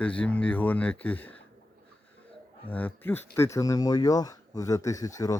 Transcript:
Зимній гон який. Плюс птиця не моя, вже тисячі разів.